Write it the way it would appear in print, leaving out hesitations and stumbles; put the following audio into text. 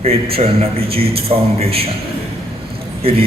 Patron Abhijit Foundation.